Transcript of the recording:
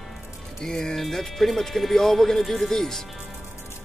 And that's pretty much going to be all we're going to do to these.